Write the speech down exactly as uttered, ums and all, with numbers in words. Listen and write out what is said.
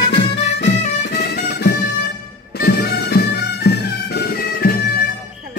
(no speech)